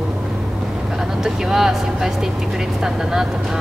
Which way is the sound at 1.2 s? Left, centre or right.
Centre.